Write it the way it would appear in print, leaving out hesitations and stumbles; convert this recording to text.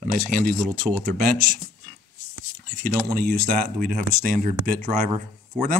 A nice handy little tool at their bench. If you don't want to use that, we do have a standard bit driver for them.